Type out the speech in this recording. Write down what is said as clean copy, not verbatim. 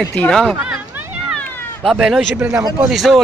Vabbè, noi ci prendiamo un po' di sole.